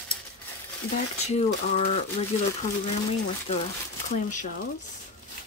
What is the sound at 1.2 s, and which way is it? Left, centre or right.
Speech, left.